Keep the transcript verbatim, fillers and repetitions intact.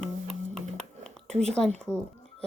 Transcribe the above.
두 시간 후.